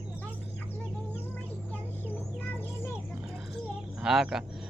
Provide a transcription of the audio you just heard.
आपलं दैनिक मध्ये सिमेंट लावलेलं आहे का? हा का?